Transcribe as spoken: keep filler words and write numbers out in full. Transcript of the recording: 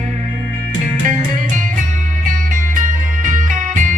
(no speech)